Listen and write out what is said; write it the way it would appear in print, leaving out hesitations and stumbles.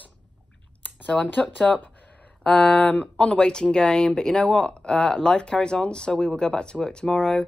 So I'm tucked up on the waiting game, but you know what? Life carries on, so we will go back to work tomorrow.